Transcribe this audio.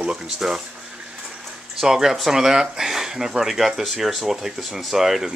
Looking stuff. So I'll grab some of that, and I've already got this here, so we'll take this inside and